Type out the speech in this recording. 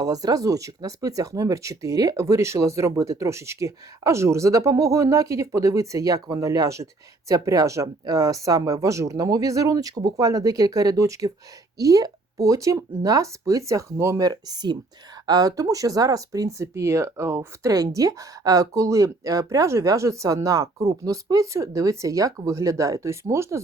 Зразочок на спицях номер 4, вирішила зробити трошечки ажур за допомогою накидів, подивитися, як вона ляже, ця пряжа, саме в ажурному візеруночку, буквально декілька рядочків, і потім на спицях номер 7. Тому що зараз, в принципі, в тренді, коли пряжа в'яжеться на крупну спицю, дивіться, як виглядає. Тобто можна